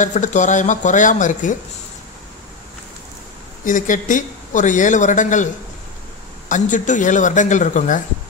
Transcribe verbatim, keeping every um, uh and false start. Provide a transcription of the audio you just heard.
Feet தோராயமாக குறையாமல் இருக்குது. இது கெட்டி ஒரு ஏழு வருடங்கள், அஞ்சு டு ஏழு வருடங்கள் இருக்குங்க.